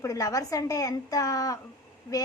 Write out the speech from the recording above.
ఇప్పుడు లవర్స్ అంటే ఎంత.